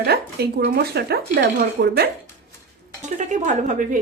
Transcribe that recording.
এই গুঁড়ো মশলাটা ব্যবহার করবেন। মশলাটাকে ভালোভাবে।